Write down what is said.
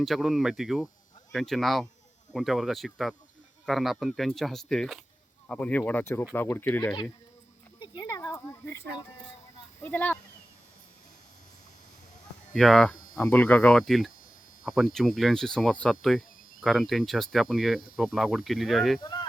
त्यांच्याकडून माहिती घेऊ, त्यांचे नाव, कोणत्या वर्गात शिकतात, कारण आपण त्यांच्या हस्ते आपण हे वडाचे रोप लागवड केलेले आहे. या आंबुलगा गावातील आपण चिमुकल्यांशी संवाद साधतोय, कारण त्यांच्या हस्ते आपण हे रोप लागवड केलेली आहे.